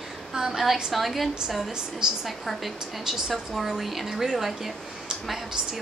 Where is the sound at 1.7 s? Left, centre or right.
Centre.